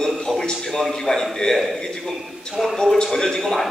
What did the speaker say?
법을 집행하는 기관인데 이게 지금 청원법을 전혀 지금 안.